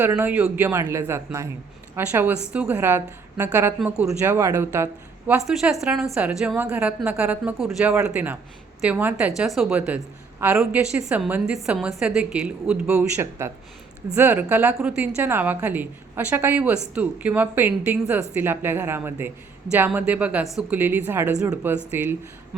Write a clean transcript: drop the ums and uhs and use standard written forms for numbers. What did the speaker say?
करणं योग्य मानलं जात नाही. अशा वस्तू घरात नकारात्मक ऊर्जा वाढवतात. वास्तुशास्त्रानुसार जेव्हा घरात नकारात्मक ऊर्जा वाढते ना, तेव्हा त्याच्यासोबतच आरोग्याशी संबंधित समस्या देखील उद्भवू शकतात. जर कलाकृतींच्या नावाखाली अशा काही वस्तू किंवा पेंटिंग्ज असतील आपल्या घरामध्ये, ज्यामध्ये बघा सुकलेली झाडं झुडपं असतील.